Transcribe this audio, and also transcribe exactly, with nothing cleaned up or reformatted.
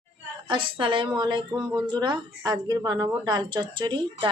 আসসালামু আলাইকুম বন্ধুরা, আজকের বানাবো ডাল চচ্চড়ি।